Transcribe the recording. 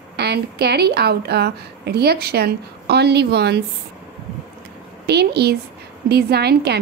and carry out a reaction only once. Tin is design.